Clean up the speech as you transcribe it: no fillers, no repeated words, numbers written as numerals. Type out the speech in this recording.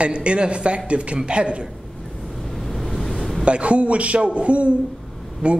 An ineffective competitor. Like, who would